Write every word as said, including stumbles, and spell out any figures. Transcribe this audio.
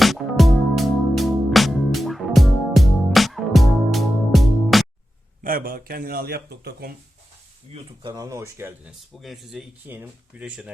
Merhaba, kendini al yap nokta com YouTube kanalına hoş geldiniz. Bugün size iki yeni güneş enerjisi